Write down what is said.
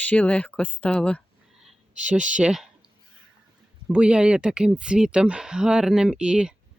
Ще легко стало, що ще буяє таким цвітом гарним і.